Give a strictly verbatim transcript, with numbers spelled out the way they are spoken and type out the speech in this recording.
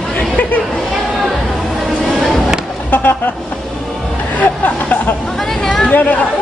Makanan ya. Ini anak.